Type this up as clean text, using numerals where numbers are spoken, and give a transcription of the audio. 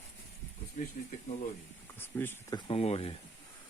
Космічні технології. Космічні технології.